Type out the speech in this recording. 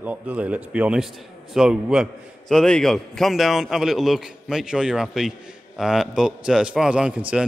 Lot, do they? Let's be honest. So there you go. Come down, have a little look, make sure you're happy. But as far as I'm concerned,